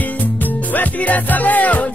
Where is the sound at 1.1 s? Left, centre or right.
Left.